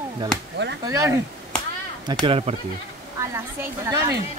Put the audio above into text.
Dale. Hola. ¿A qué hora es el partido? A las 6 de la tarde.